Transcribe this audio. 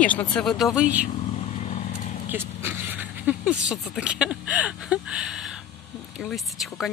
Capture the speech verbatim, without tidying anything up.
Звісно, це видовий. Якесь... Що це таке? Листячко.